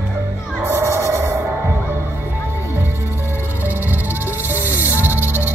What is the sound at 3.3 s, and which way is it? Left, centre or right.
Music, right.